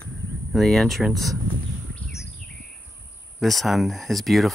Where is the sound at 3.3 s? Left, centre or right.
Centre.